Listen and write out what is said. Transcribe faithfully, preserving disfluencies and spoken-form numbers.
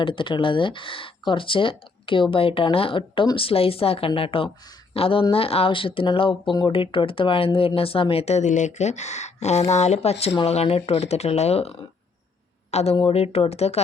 എടുത്തിട്ടുള്ളത്. കുറച്ച് ക്യൂബായിട്ടാണ്, ഒട്ടും സ്ലൈസ് ആക്കണ്ട കേട്ടോ. അതൊന്ന് ആവശ്യത്തിനുള്ള ഉപ്പും കൂടി ഇട്ട് കൊടുത്ത് വഴന്ന് വരുന്ന സമയത്ത് ഇതിലേക്ക് നാല് പച്ചമുളകാണ് ഇട്ട് കൊടുത്തിട്ടുള്ളത്. അതും കൂടി ഇട്ട് കൊടുത്ത്.